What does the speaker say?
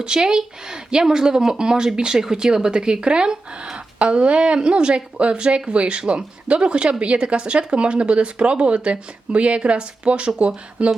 Очей. Я, можливо, може, більше й хотіла би такий крем, але, ну, вже як вийшло. Добре, хоча б є така сашетка, можна буде спробувати, бо я якраз в пошуку нового.